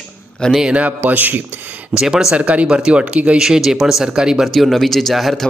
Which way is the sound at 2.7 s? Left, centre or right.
Right.